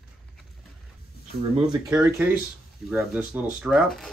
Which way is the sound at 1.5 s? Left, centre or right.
Centre.